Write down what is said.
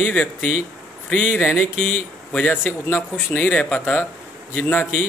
व्यक्ति फ्री रहने की वजह से उतना खुश नहीं रह पाता जितना कि।